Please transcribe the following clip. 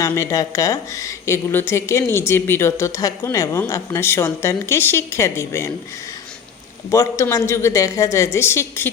নামে ডাকা, এগুলো থেকে নিজে বিরত থাকুন এবং আপনার সন্তানকে শিক্ষা দিবেন। বর্তমান যুগে দেখা যায় যে শিক্ষিত।